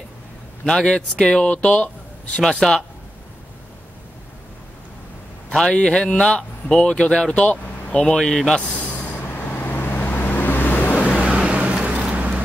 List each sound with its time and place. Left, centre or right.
0.7 s speech: centre
2.6 s speech: centre
5.5 s speech: centre
8.5 s vehicle: left
11.2 s vehicle: centre